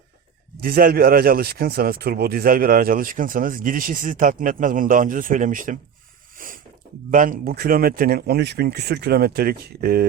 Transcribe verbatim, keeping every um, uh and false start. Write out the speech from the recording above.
Dizel bir araca alışkınsanız, turbo dizel bir araca alışkınsanız gidişi sizi tatmin etmez. Bunu daha önce de söylemiştim. Ben bu kilometrenin on üç bin küsür kilometrelik e,